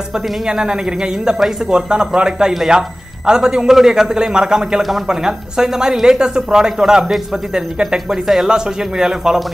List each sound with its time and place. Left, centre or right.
0.5 s speech: centre